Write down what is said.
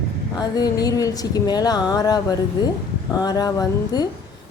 அது நீர்வீழ்ச்சிக்கு மேலே ஆறாக வருது. ஆறாக வந்து.